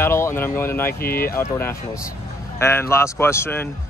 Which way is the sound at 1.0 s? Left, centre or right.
Left.